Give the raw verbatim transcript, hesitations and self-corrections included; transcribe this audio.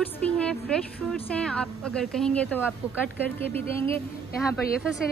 Fruits भी हैं, fresh fruits हैं, आप अगर कहेंगे तो आपको कट करके भी देंगे। यहाँ पर ये फैसिलिटी।